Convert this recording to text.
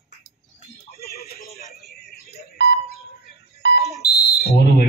ஒரு.